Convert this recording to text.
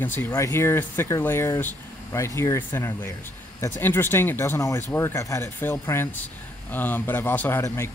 You can see right here, thicker layers, right here, thinner layers. That's interesting. It doesn't always work. I've had it fail prints, but I've also had it make